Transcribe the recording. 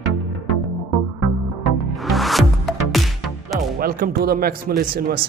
Hello, welcome to the Maximalist Investor.